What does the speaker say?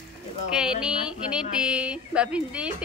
Oke, ini di Mbak Binti.